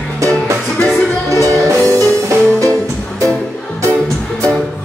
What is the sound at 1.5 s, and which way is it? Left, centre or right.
Music, right.